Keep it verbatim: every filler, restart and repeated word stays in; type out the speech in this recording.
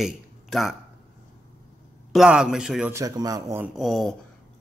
Dot blog. Make sure y'all check them out on all